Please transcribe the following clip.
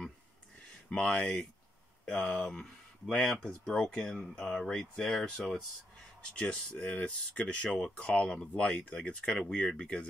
My lamp is broken right there, so it's just, and it's going to show a column of light. Like, it's kind of weird because